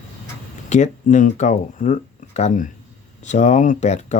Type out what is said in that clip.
719 กัน 289